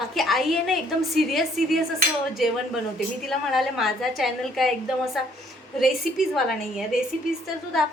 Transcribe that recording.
की आई आहे ना, एकदम सिरियस सिरियस असं जेवण बनवते. मी तिला म्हणाले, माझा चॅनल काय एकदम असा रेसिपीजवाला नाही आहे. रेसिपीज तर तू.